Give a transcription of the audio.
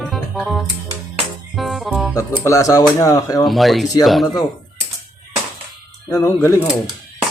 Tatlo pala asawa niya, kaya pagsisiyan mo My God. na to. Yan oh, galing oh.